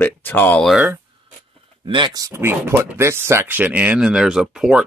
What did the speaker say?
Bit taller. Next, we put this section in, and there's a port.